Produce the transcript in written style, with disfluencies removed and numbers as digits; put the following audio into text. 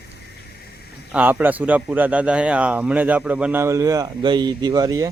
આ આપણા સુરાપુરા દાદા છે. આ હમણાં જ આપણે બનાવેલું છે ગઈ દિવાળીએ.